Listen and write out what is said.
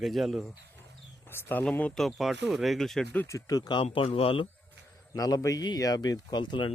గజాలు స్థలముతో పాటు రేగుల షెడ్డు, చుట్టూ కాంపౌండ్ వాలు, 40-55 కొలతలండి.